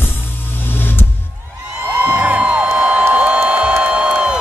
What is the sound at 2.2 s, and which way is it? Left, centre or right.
Music, right.